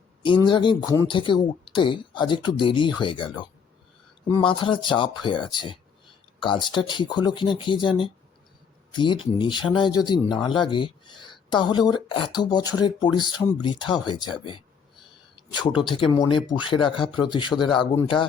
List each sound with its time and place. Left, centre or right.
0.3 s speech: centre
15.6 s speech: centre